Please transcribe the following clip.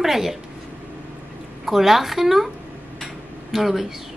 Ayer. Colágeno, no lo veis.